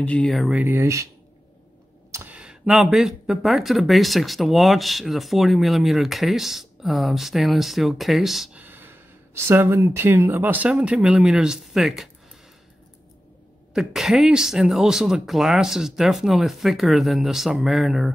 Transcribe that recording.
Radiation. Now, back to the basics. The watch is a 40 millimeter case, stainless steel case, about 17 millimeters thick. The case and also the glass is definitely thicker than the Submariner.